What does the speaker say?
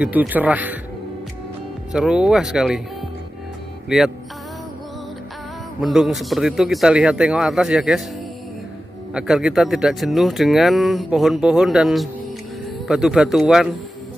Itu cerah, cerah sekali. Lihat mendung seperti itu, kita lihat tengok atas ya guys, agar kita tidak jenuh dengan pohon-pohon dan batu-batuan.